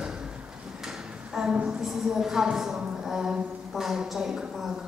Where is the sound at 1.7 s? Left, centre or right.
Centre.